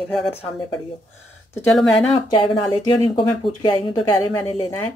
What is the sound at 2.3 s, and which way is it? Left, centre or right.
Speech, centre.